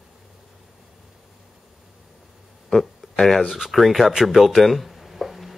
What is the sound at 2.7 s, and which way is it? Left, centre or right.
Speech, centre.